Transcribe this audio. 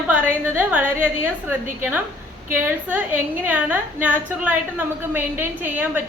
പറയുന്നത് വളരെയധികം ശ്രദ്ധിക്കണം. കേൾസ് എങ്ങനെയാണ് നാച്ചുറലായിട്ട് നമുക്ക് മെയിൻറ്റെയിൻ ചെയ്യാൻ പറ്റുക.